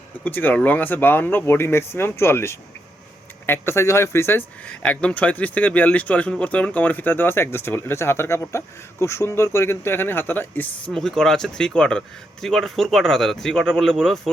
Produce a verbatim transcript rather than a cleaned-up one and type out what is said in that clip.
কুচি করা। লং আছে বাউন্ন, বডি ম্যাক্সিমাম চুয়াল্লিশ। একটা সাইজে হয় ফ্রি সাইজ, একদম ছয়ত্রিশ থেকে বিয়াল্লিশ চুয়াল্লিশ পর্যন্ত পড়তে পারবেন। কমর ফিতা দেওয়া আছে, অ্যাডজাস্টেবল। এটা হচ্ছে হাতার কাপড়টা, খুব সুন্দর করে কিন্তু এখানে হাতাটা স্মোকি করা আছে। Three quarter, three quarter, four quarter হাতাটা, থ্রি কোয়ার্টার বললে বলো ফোর।